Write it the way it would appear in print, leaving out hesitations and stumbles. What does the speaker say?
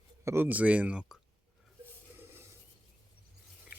Родзинок.